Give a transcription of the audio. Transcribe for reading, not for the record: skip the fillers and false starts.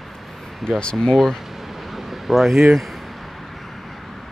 We got some more right here.